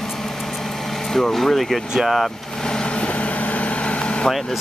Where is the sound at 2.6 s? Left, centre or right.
Centre.